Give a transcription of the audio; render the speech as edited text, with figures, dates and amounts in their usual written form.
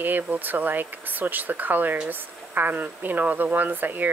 Able to like switch the colors on, you know, the ones that